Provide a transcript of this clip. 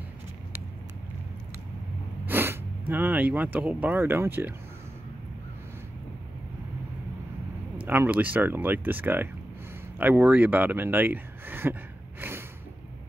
Ah, you want the whole bar, don't you? I'm really starting to like this guy. I worry about him at night.